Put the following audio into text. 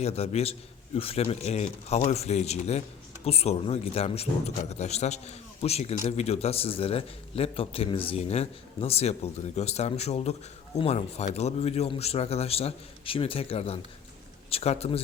Ya da bir hava üfleyiciyle bu sorunu gidermiş olduk arkadaşlar. Bu şekilde videoda sizlere laptop temizliğini nasıl yapıldığını göstermiş olduk. Umarım faydalı bir video olmuştur arkadaşlar. Şimdi tekrardan çıkarttığımız